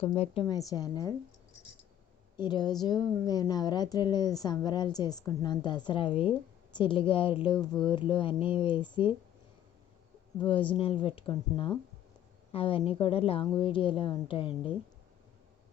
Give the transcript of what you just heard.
Welcome back to my channel. ఈరోజు మేము నవరాత్రులు సంబరాలు చేసుకుంటున్నాం. దసరావి చిల్లిగారెలు, బూరెలు అన్నీ వేసి భోజనాలు పెట్టుకుంటున్నాం. అవన్నీ కూడా లాంగ్ వీడియోలో ఉంటాయండి.